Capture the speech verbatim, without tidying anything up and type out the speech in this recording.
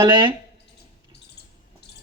विद्यालय।